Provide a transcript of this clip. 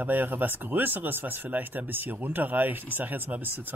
Da wäre was Größeres, was vielleicht ein bisschen runterreicht, ich sage jetzt mal bis zu